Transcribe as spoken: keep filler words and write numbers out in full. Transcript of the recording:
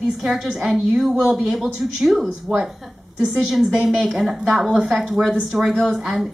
These characters, and you will be able to choose what decisions they make, and that will affect where the story goes. And.